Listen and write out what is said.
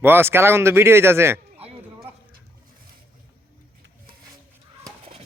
বস, খেলা কিন্তু ভিডিও হইতাছে।